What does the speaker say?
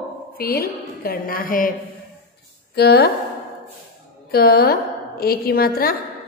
Feel करना है। क, क, ए की मात्रा।